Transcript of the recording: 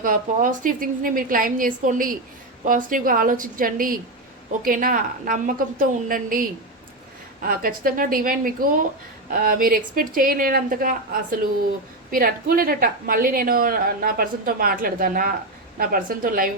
Positive థింగ్స్ని మీరు claim చేసుకోండి, పాజిటివ్గా ఆలోచించండి, ఓకేనా? నమ్మకంతో ఉండండి. ఖచ్చితంగా డివైన్ మీకు మీరు ఎక్స్పెక్ట్ చేయలేనంతగా, అసలు మీరు అనుకోలేరట, మళ్ళీ నేను నా పర్సన్తో మాట్లాడతానా, నా పర్సన్తో లైవ్.